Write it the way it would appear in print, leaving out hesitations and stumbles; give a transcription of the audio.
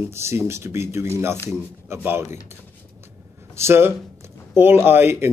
Seems to be doing nothing about it. Sir, all I and